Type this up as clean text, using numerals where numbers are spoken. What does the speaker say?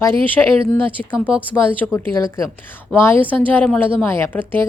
പരീക്ഷ എഴുതുന്ന chicken pox ബാധിച്ച കുട്ടികൾക്ക് വായുസഞ്ചാരമുള്ളതുമായ പ്രത്യേക